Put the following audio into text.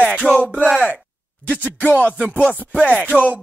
Cold black. Get your guards and bust back. Cold.